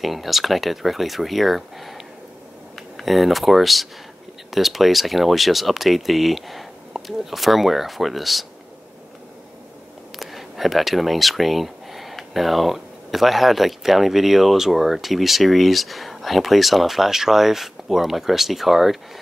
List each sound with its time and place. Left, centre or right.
0.0 s speech: centre
3.0 s speech: centre
10.1 s speech: centre